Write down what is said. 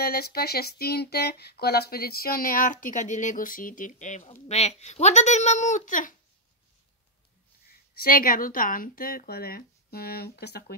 Delle specie estinte con la spedizione artica di Lego City. E vabbè. Guardate il mammut! Sega rotante, qual è? Questa qui.